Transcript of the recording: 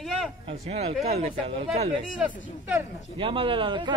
Al señor alcalde, al alcalde. Medidas internas. Llámale al alcalde.